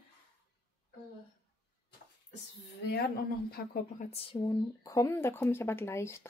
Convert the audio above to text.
Es werden auch noch ein paar Kooperationen kommen, da komme ich aber gleich